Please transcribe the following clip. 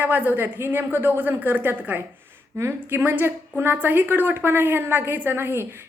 वाजवतात, ही नेमकं दोघंजण करतात काय? की म्हणजे कुणाचाही कडवटपणा ह्यांना घ्यायचा नाही.